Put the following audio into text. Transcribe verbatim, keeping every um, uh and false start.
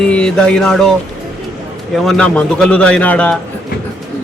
తాగినాడో, ఏమన్నా మందుకల్లు తాగినాడా?